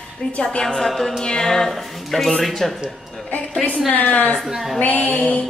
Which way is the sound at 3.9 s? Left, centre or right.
Left.